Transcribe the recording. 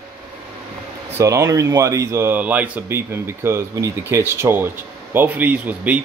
So the only reason why these lights are beeping because we need to catch charge. Both of these was beeping.